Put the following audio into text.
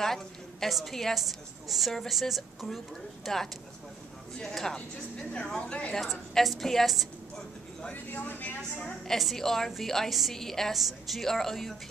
spsservicesgroup.com. That's SPS SERVICESGROUP.